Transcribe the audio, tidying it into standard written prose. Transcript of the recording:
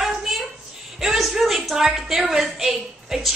Of me. It was really dark. There was a